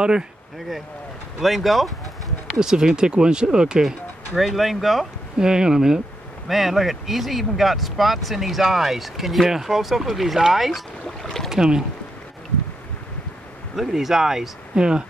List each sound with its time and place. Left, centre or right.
1.4 s speech: centre
2.6 s speech: centre
4.4 s speech: centre
5.4 s speech: centre
6.4 s speech: centre
13.7 s speech: centre